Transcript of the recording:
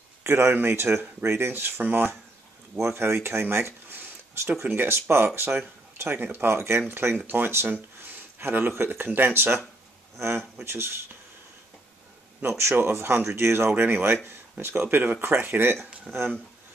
Good ohmmeter readings from my Wico EK Mag. I still couldn't get a spark, so I've taken it apart again, cleaned the points and had a look at the condenser, which is not short of 100 years old anyway. It's got a bit of a crack in it.